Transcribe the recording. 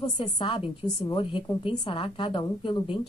Vocês sabem que o Senhor recompensará cada um pelo bem.